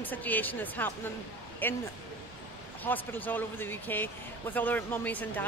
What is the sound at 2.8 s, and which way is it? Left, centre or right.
A woman's voice, centre.